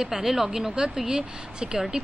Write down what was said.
पहले लॉगिन होगा तो ये सिक्योरिटी।